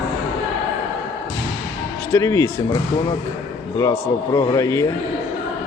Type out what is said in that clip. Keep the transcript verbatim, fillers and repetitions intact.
чотири вісім рахунок. Брацлав програє.